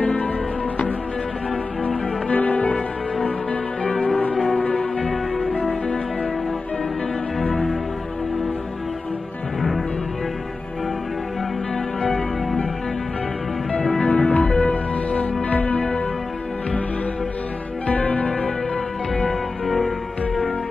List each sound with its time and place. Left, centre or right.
0.0 s music: left
2.3 s music: left
9.6 s music: centre
11.7 s music: centre
14.0 s music: left
17.8 s music: left
19.6 s music: centre